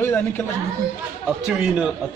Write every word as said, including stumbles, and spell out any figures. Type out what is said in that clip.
Hooyadaa ninka la dhashay muxuu ku Abtigiina.